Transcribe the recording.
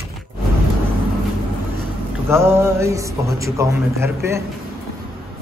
तो गाइस पहुंच चुका हूं मैं घर पे।